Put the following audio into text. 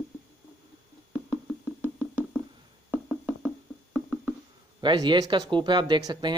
Guys ये इसका scoop है, आप देख सकते हैं।